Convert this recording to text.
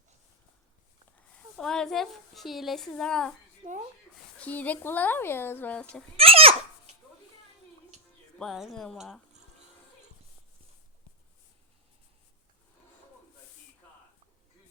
Maalesef hilesiz ha. Ne? Hile kullanamıyoruz maalesef. Bağırma.